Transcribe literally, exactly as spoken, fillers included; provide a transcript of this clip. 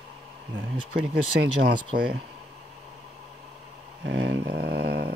He was a pretty good Saint John's player. And uh,